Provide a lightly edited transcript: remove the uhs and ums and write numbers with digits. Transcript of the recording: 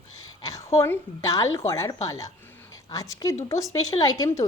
এখন ডাল করার পালা। আজকে দুটো স্পেশাল আইটেম।